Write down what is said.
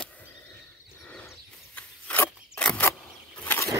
(no speech)